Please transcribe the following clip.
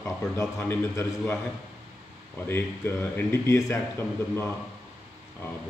कापरडा थाने में दर्ज हुआ है और एक NDPS act का मुकदमा।